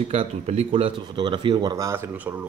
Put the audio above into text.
Tus películas, tus fotografías guardadas en un solo lugar.